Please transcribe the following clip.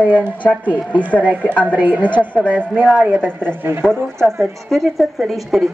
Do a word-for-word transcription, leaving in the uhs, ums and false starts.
Jen Čaky. Výsledek Andrej Nečasové z Milár je bez trestných bodů v čase čtyřicet celá čtyřicet.